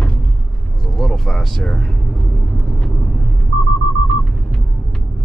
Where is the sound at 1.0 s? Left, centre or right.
Centre.